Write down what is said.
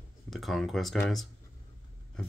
The Conquest guys.